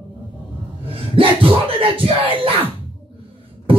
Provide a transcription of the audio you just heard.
Le trône de Dieu est là.